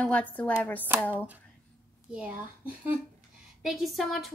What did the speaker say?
Whatsoever, so yeah. Thank you so much.